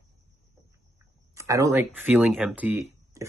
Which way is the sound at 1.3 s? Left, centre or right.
Centre.